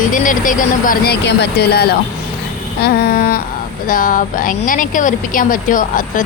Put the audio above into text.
ഇതിന്റെ അടുത്തേക്കൊന്നും പറഞ്ഞയക്കാൻ പറ്റൂലല്ലോ. അപ്പോൾ എങ്ങനെയൊക്കെ വെറുപ്പിക്കാൻ പറ്റുമോ. അത്ര.